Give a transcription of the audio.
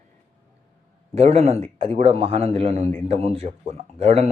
గరుడ నంది, అది కూడా మహానందిలోనే ఉంది, ఇంతకుముందు చెప్పుకున్నాం. గరుడ.